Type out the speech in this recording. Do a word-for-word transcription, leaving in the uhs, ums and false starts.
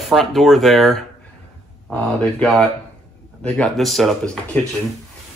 Front door there. Uh, they've got, they've got this set up as the kitchen.